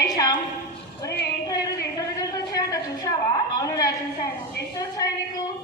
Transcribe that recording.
శ్యామ్. ఒరే, ఏంటో ఈరోజు ఇంటర్ రిజల్ట్ వచ్చాయంట, చూసావా? అవునురా, చూశాను. ఎంత వచ్చాయి నీకు?